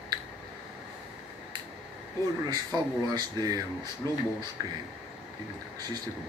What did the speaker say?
Bueno, las fábulas de los gnomos que dicen que existen como